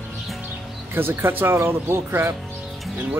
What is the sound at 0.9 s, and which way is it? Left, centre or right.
Speech, right.